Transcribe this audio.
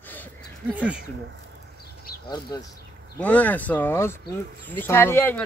300 kilo. Qardaş. Buna əsas bu Nitəliyə görə.